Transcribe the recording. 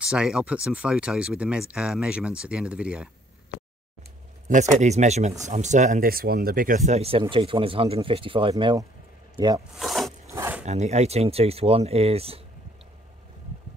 Say I'll put some photos with the measurements at the end of the video. Let's get these measurements. I'm certain this one, the bigger 37 tooth one, is 155 mil. Yep. And the 18 tooth one is